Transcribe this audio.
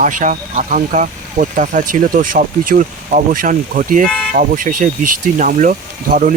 আশা, আকাঙ্ক্ষা, প্রত্যাশা ছিল, তো সব কিছুর অবসান ঘটিয়ে অবশেষে বৃষ্টি নামলো ধরণী।